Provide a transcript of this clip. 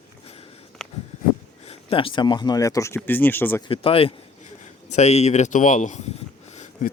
Теж ця магнолія трошки пізніше заквітає. Це її врятувало від